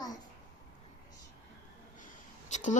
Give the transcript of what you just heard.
Çikolata.